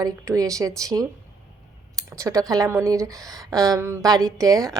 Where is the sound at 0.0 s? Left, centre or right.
Right.